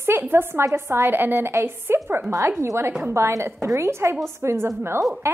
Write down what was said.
Set this mug aside, and in a separate mug, you want to combine 3 tablespoons of milk